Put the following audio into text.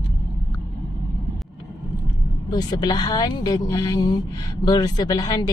Bersebelahan